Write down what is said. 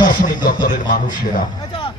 প্রশাসনিক দপ্তরের মানুষেরা।